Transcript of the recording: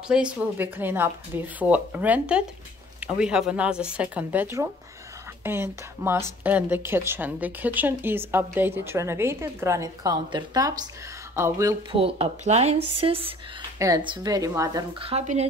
Place will be cleaned up before rented. We have another second bedroom and the kitchen. The kitchen is updated, renovated, granite countertops, Whirlpool appliances, and very modern cabinet.